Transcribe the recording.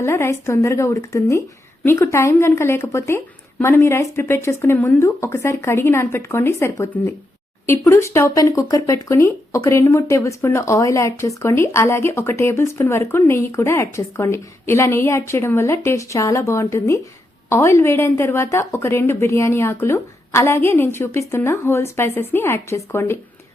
Rice తొందరగా ఉడుకుతుంది. మీకు టైం కనుక లేకపోతే మనం ఈ రైస్ ప్రిపేర్ చేసుకునే ముందు ఒకసారి కడిగి నానపెట్టుకోండి, సరిపోతుంది. ఇప్పుడు స్టవ్ పైన కుక్కర్ పెట్టుకుని ఒక 2-3 టేబుల్ స్పూన్ల ఆయిల్ యాడ్ చేసుకోండి. అలాగే ఒక టేబుల్ స్పూన్ వరకు నెయ్యి కూడా యాడ్ చేసుకోండి. ఇలా నెయ్యి యాడ్ చేయడం వల్ల టేస్ట్ చాలా బాగుంటుంది. ఆయిల్ వేడైన తర్వాత ఒక 2 బిర్యానీ ఆకులు, అలాగే నేను చూపిస్తున్న హోల్ స్పైసెస్ని యాడ్ చేసుకోండి.